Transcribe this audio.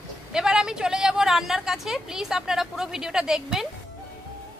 এবার আমি চলে যাব রান্নার কাছে। প্লিজ আপনারা পুরো ভিডিওটা দেখবেন।